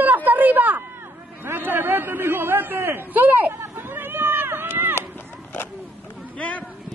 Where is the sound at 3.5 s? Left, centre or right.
Right.